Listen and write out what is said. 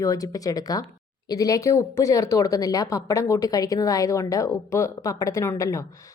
യോജിപ്പിച്ചെടുക്കാം. ഇതിലേക്ക് ഉപ്പ് ചേർത്ത് കൊടുക്കുന്നില്ല. പപ്പടം കൂട്ടി കഴിക്കുന്നതായതുകൊണ്ട് ഉപ്പ് പപ്പടത്തിനുണ്ടല്ലോ.